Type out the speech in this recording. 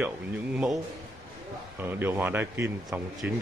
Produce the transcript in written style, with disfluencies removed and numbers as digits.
Những mẫu điều hòa Daikin dòng 9.